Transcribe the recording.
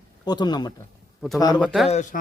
প্রথম নাম্বারটা। প্রথম নাম্বারটা।